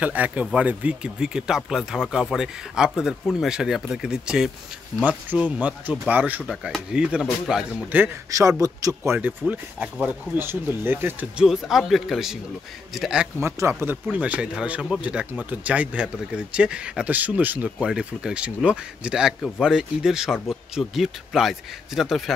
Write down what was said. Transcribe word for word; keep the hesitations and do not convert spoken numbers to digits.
একেবারে V K V K top class ধামাকা অফারে আপনাদের পূর্ণিমা শাড়ি আপনাদেরকে দিচ্ছে মাত্র মাত্র বারোশো টাকায় রিজনেবল প্রাইসের মধ্যে সর্বোচ্চ কোয়ালিটি ফুল, একবারে খুবই সুন্দর লেটেস্ট জোস আপডেট কালেকশনগুলো, যেটা একমাত্র আপনাদের পূর্ণিমা শাড়ি ধারা সম্ভব, যেটা একমাত্র জাহিদ ভাই আপনাদেরকে দিচ্ছে এত সুন্দর সুন্দর কোয়ালিটি ফুল কালেকশনগুলো, যেটা একেবারে ঈদের সর্বোচ্চ গিফট প্রাইস, যেটা আপনার।